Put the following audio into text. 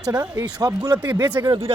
না, এই সবগুলোর থেকে বেঁচে কেন দুইটা।